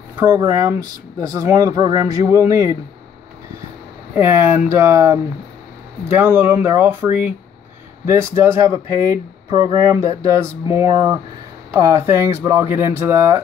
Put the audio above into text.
Programs. This is one of the programs you will need. And download them. They're all free. This does have a paid program that does more things, but I'll get into that.